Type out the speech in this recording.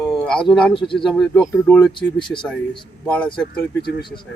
अजून अनुसूचित जमाती डॉक्टर डोळेची मिसेस आहे, बाळासाहेब तळपीची मिसेस आहे.